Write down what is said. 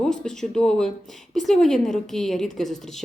Розпис чудовий. Післявоєнні роки я рідко зустрічала.